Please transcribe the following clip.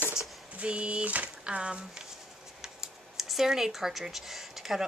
The Serenade cartridge to cut out.